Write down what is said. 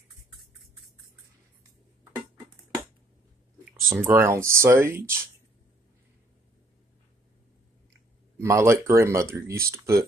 Some ground sage. My late grandmother used to put